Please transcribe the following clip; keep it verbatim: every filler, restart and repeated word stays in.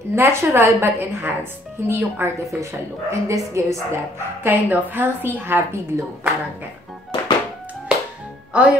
Natural but enhanced, hindi yung artificial look. And this gives that kind of healthy, happy glow. Parang gano'n. All